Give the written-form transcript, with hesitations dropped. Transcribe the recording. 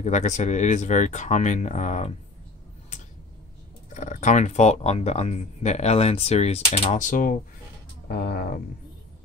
Like I said, it is a very common fault on the LN series, and also.